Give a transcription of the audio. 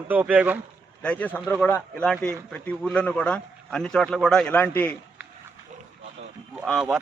ఎంతో ఉపయోగం. దయచేసి అందరూ కూడా ఇలాంటి ప్రతి ఊర్లోనూ కూడా అన్ని చోట్ల కూడా ఇలాంటి.